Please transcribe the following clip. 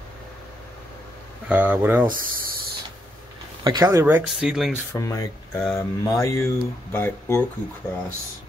What else? My Cali Rex seedlings from my Mayu by Urku cross.